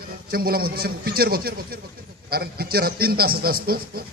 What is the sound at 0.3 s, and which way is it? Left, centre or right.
A man's voice, right.